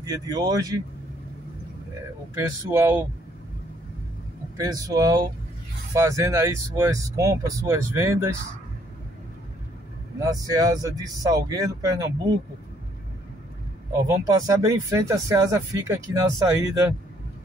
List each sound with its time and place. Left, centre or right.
0.0 s speech: centre
2.3 s speech: centre
4.6 s speech: centre
10.3 s speech: centre
14.0 s speech: centre